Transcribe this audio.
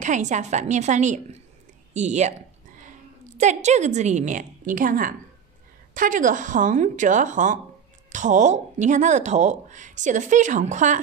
看一下反面范例，乙，在这个字里面，你看看它这个横折横头，你看它的头写的非常宽。